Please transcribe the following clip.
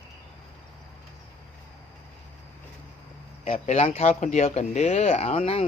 แอบไปล้างเท้าคนเดียวกันเด้อเอานั่ง